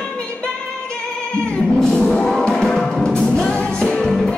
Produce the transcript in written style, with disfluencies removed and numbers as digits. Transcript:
Me begging. Mercy.